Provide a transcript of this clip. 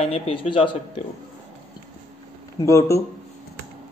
नए पेज पे जा सकते हो। Go to.